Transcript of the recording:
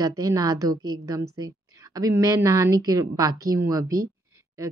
जाते हैं नहा धो के एकदम से। अभी मैं नहाने के बाकी हूँ अभी।